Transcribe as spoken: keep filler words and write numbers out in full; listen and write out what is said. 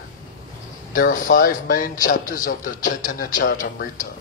There are five main chapters of the Chaitanya Charitamrita.